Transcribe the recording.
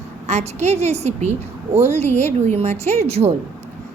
আজকের রেসিপি ওল দিয়ে রুই মাছের ঝোল।